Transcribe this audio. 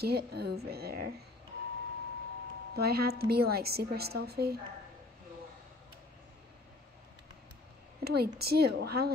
get over there? Do I have to be like super stealthy? What do I do? How do